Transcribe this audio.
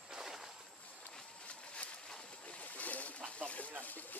សាក់សពមួយណាតិច។